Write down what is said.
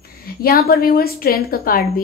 यहाँ पर viewers strength का कार्ड भी।